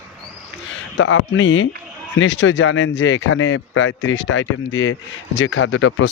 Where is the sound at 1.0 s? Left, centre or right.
Left.